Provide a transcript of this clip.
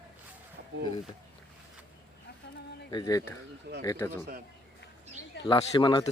এই যে এটা জমি লাস্ট সীমানা হতে।